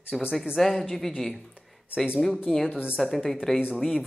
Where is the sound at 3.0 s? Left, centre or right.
Centre.